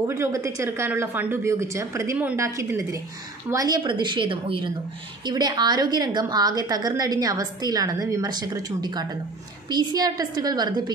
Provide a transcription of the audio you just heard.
Covid രോഗത്തെ ചെറുക്കാനുള്ള fund ഉപയോഗിച്ച് പ്രതിമ ഉണ്ടാക്കിയതിനെതിരെ വലിയ പ്രതിഷേധം ഉയരുന്നു. ഇവിടെ ആരോഗ്യരംഗം ആകെ തകർന്നടിഞ്ഞ അവസ്ഥയിലാണെന്ന് വിമർശകർ ചൂണ്ടിക്കാട്ടുന്നു. PCR ടെസ്റ്റുകൾ വർദ്ധിപ്പിക്കാൻ.